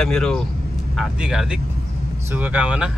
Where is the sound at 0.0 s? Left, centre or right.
Centre.